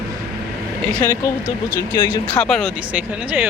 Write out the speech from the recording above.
এখানে কবুতর প্রচুর, কেউ একজন খাবারও দিছে এখানে। যাই।